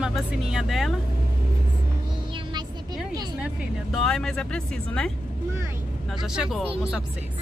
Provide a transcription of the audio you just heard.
Uma vacininha dela. E é isso, né, filha? Dói, mas é preciso, né? Mãe. Não, já chegou, vou mostrar pra vocês.